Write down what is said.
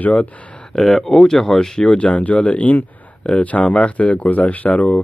نژاد اوج حاشیه و جنجال این چند وقت گذشته رو.